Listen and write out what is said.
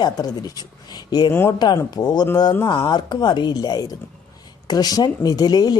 യാത്ര തിരിച്ചു. എങ്ങോട്ടാണ് പോകുന്നതെന്ന് ആർക്കും അറിയില്ലായിരുന്നു. കൃഷ്ണൻ മിഥിലയിൽ